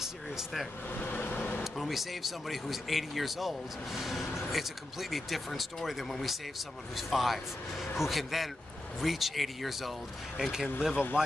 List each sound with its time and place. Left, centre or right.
0.9 s vehicle: left
1.6 s speech: centre
10.8 s speech: centre